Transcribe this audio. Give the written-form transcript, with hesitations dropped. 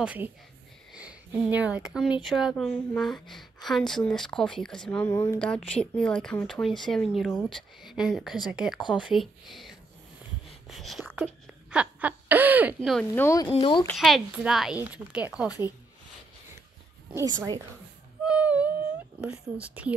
Coffee. And they're like, I'll make sure I bring my hands on this coffee because my mom and dad treat me like I'm a 27-year-old and because I get coffee. No kid that age would get coffee. He's like, with those tears.